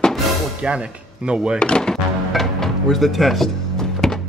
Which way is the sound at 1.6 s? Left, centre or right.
Left.